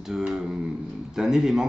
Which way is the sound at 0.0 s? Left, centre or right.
Centre.